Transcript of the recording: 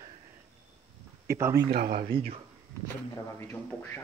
E pra mim gravar vídeo é um pouco chato.